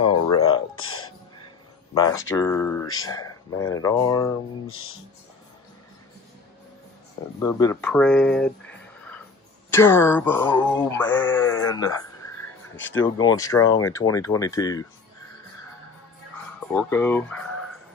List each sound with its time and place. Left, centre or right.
0.4 s a sound: left
2.0 s male singing: centre
7.3 s speech: centre
9.7 s male singing: centre
12.7 s speech: left
13.0 s male singing: centre
16.7 s speech: centre